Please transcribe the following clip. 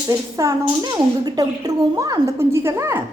பெருசானோடனே உங்ககிட்ட விட்டுருவோமா அந்த குஞ்சுகளை?